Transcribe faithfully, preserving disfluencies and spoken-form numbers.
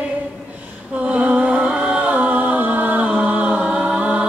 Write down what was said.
Oh.